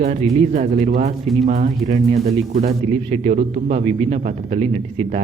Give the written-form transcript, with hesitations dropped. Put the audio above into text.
Release ಆಗಲಿರುವ cinema ಹಿರಣ್ಯದಲ್ಲಿ ಕೂಡ ದಿಲೀಪ್ ಶೆಟ್ಟಿ ಅವರು ತುಂಬಾ ವಿಭಿನ್ನ ಪಾತ್ರದಲ್ಲಿ ನಟಿಸಿದ್ದಾರೆ.